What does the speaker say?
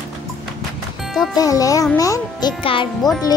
तो पहले हमें एक कार्डबोर्ड।